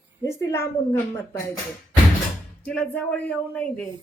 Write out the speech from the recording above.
नुसती लांबून गंमत पाहायचं, तिला जवळ येऊ नाही द्यायचं.